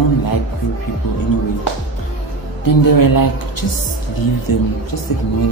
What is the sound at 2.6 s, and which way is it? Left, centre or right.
Speech, left.